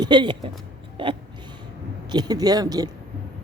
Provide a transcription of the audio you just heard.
Gel ya. Gel diyorum gel.